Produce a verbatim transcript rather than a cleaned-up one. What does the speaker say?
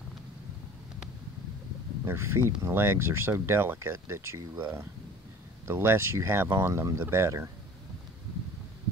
Their feet and legs are so delicate that you, uh, the less you have on them, the better.